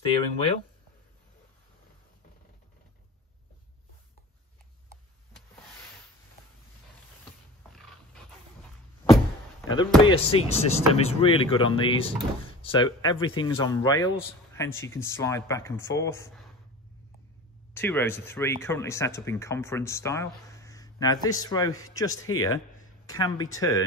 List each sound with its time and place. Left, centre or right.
0.0 s speech: centre
7.7 s dog: centre
10.0 s speech: centre
17.7 s speech: centre